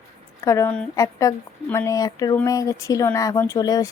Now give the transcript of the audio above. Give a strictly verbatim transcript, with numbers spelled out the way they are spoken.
কারণ একটা মানে একটা রুমে ছিল না, এখন চলে।